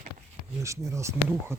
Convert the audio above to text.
Лишній раз не рухати.